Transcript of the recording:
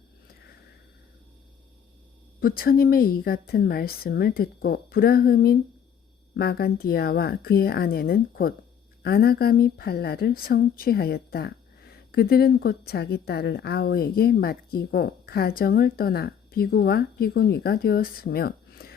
부처님의 이 같은 말씀을 듣고 브라흐민 마간디야와 그의 아내는 곧 아나가미 팔라를 성취하였다. 그들은 곧 자기 딸을 아오에게 맡기고 가정을 떠나 비구와 비구니가 되었으며,